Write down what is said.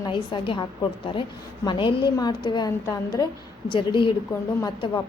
ನೈಸಾಗಿ ಹಾಕ್ಕೊಡ್ತಾರೆ. ಮನೆಯಲ್ಲಿ ಮಾಡ್ತೀವಿ ಅಂತ ಅಂದರೆ ಜರಡಿ ಹಿಡ್ಕೊಂಡು ಮತ್ತೆ.